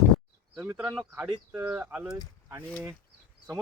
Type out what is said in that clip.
तर मित्रांनो, खाडीत आलोय आणि.